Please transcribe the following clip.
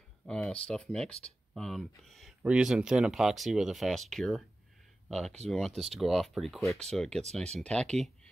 Stuff mixed. We're using thin epoxy with a fast cure because we want this to go off pretty quick so it gets nice and tacky.